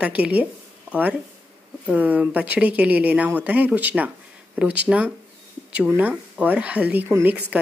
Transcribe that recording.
के लिए और बछड़े के लिए लेना होता है रुचना। रुचना, चूना और हल्दी को मिक्स कर।